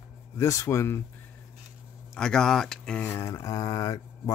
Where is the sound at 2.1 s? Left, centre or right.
Centre.